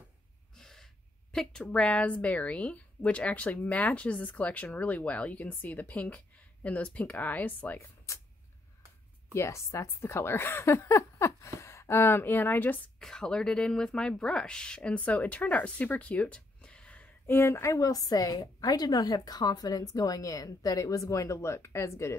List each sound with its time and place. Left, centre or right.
0.6 s gasp: centre
1.3 s a woman's voice: centre; by 7.9 s left
9.3 s a woman's voice: left
13.0 s a woman's voice: centre
17.4 s a woman's voice: left